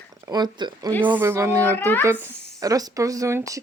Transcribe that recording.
От у Льови вони отут от розповзунчики.